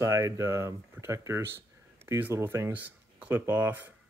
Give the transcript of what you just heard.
Side protectors. These little things clip off.